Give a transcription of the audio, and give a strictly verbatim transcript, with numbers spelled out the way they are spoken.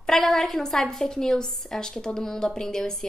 Pra galera que não sabe, fake news, acho que todo mundo aprendeu esse